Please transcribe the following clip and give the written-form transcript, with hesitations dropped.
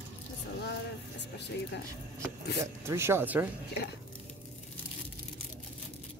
That's a lot of espresso you got. You got 3 shots, right? Yeah.